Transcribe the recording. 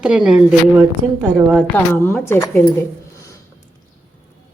నుండి వచ్చిన తర్వాత అమ్మ చెప్పింది.